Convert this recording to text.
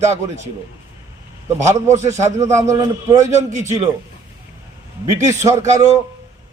করেছিল। তো ভারতবর্ষের স্বাধীনতা আন্দোলনের প্রয়োজন কি ছিল? ব্রিটিশ সরকারও